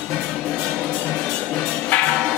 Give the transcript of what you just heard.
(no speech)